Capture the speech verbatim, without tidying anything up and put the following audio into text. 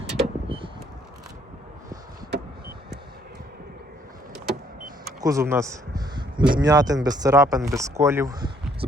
Кузов у нас без м'ятин, без царапин, без сколів.